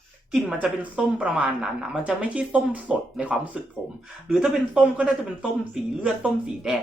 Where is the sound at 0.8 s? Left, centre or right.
Right.